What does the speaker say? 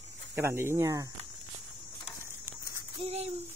Các bạn để ý nha. Đi đây.